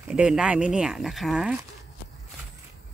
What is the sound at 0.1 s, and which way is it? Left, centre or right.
Speech, centre.